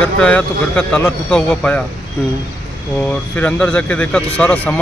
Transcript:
घर पे आया तो घर का ताला टूटा हुआ पाया और फिर अंदर जाके देखा तो सारा सामान।